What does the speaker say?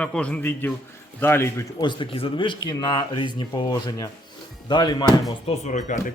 На кожен відділ. Далі йдуть ось такі задвижки на різні положення. Далі маємо 145.